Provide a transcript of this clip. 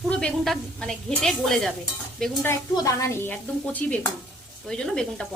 পুরো বেগুনটা মানে ঘেটে গলে যাবে। বেগুনটা একটুও দানা নেই, একদম কচি বেগুন, তো ওই জন্য বেগুনটা।